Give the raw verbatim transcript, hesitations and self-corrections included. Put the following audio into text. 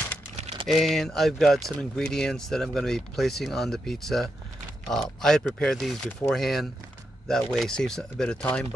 And I've got some ingredients that I'm gonna be placing on the pizza. Uh, I had prepared these beforehand. That way it saves a bit of time.